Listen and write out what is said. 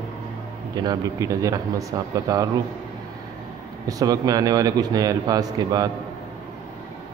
जनाब डिप्टी नज़ीर अहमद साहब का तारुफ़। इस सबक में आने वाले कुछ नए अल्फाज के बाद।